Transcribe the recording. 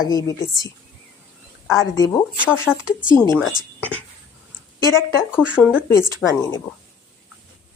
আগেই বেটেছি। আর দেব 6-7টা চিংড়ি মাছ। এর একটা খুব সুন্দর পেস্ট বানিয়ে নেব।